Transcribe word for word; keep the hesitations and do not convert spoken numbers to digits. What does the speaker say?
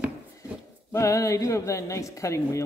But I do have that nice cutting wheel.